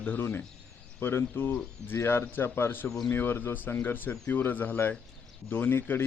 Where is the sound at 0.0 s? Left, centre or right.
Left.